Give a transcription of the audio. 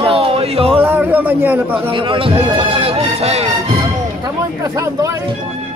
Hola, arriba mañana para dar la vuelta. Estamos empezando, ¿eh?